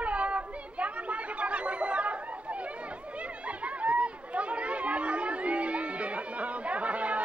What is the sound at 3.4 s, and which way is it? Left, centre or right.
Chatter, right.